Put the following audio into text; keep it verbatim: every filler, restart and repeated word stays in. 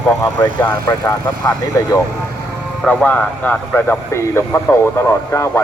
กองอำนวยการประชาสัมพันธ์นี่เลยโยม เพราะว่างานประจำปีหลวงพ่อโตตลอด เก้า วัน